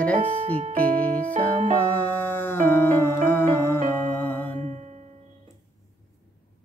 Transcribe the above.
के समान।